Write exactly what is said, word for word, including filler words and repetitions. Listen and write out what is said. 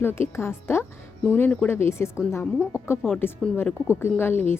లోకి కాస్త నూనెను కూడా వేసేసుకుందాము. ఒక్క పావు టీ స్పూన్ వరకు కుకింగ్ ఆయిల్ని.